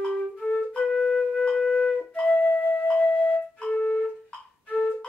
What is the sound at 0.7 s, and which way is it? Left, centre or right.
Flute, left.